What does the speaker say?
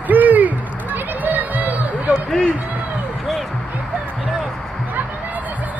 Key! Here we go, Key! Get up.